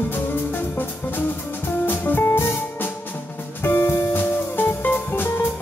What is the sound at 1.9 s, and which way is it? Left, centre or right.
Music, left.